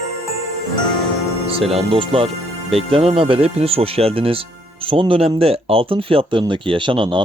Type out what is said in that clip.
Selam dostlar. Beklenen habere hepiniz hoş geldiniz. Son dönemde altın fiyatlarındaki yaşanan